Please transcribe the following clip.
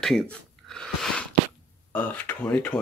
Of 2020.